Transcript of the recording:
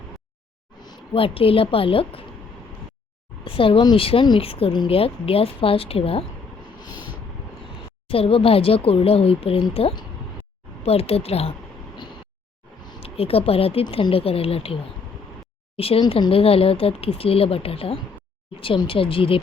वाटलेला पालक. सर्व मिश्रण मिक्स करून घ्या. गॅस फास्ट ठेवा. सर्व भाज्या कोरड्या होईपर्यंत परतत राहा. एका परातीत थंड करायला ठेवा. मिश्रण थंड झाल्यावर त्यात किसलेला बटाटा, 1 चमचा जिरे.